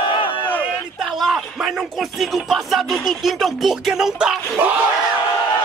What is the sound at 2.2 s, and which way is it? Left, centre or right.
Music, centre.